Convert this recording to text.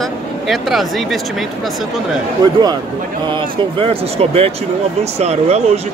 É trazer investimento para Santo André. Ô Eduardo, as conversas com a Beth não avançaram. Ela hoje